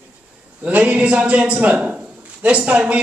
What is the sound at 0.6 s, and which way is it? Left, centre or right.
A man's voice, right.